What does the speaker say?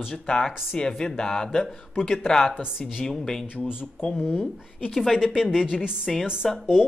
De táxi é vedada porque trata-se de um bem de uso comum e que vai depender de licença ou